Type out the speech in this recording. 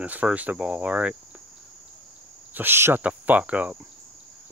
First of all, alright? So shut the fuck up.